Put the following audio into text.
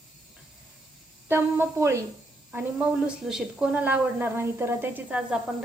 टम्म पोळी आणि मऊ लुसलुशीत कोणाला आवडणार नाही, तर त्याचीच आज आपण.